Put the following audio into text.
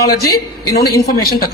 இன்னொன்னு இன்ஃபர்மேஷன்.